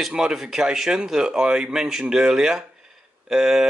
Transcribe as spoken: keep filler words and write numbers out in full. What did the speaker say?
This modification that I mentioned earlier, uh,